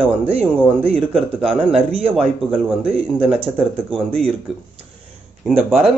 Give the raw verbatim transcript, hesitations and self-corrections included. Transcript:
வந்து இவங்க வந்து இருக்கிறதுக்கான நிறைய வாய்ப்புகள் வந்து இந்த நட்சத்திரத்துக்கு வந்து இருக்குது. இந்த பரணி.